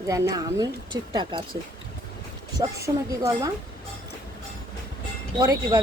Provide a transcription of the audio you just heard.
যে না আমি ঠিকঠাক আছি। সবসময় কী করবা, পরে কীভাবে।